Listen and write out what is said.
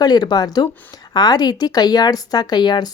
ಇರಬಾರ್ದು. ಆ ರೀತಿ ಕೈಯಾಡಿಸ್ತಾ ಕೈಯಾಡಿಸ್ತಾ.